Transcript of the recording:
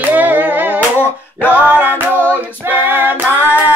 Oh, Lord, I know you spared my